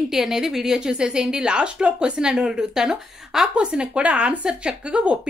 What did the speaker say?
ఏంటి అనేది వీడియో చూసేసేయండి. లాస్ట్లో క్వశ్చన్ అడుగుతాను, ఆ క్వశ్చన్ కూడా ఆన్సర్ చక్కగా.